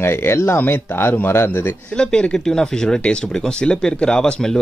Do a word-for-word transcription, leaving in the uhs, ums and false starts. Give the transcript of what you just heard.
எல்லாமே தாறுமாறா இருந்தது. சில பேருக்கு டியூனா ஃபிஷ்ஷோட டேஸ்ட் பிடிக்கும், சில பேருக்கு ராவா ஸ்மெல்.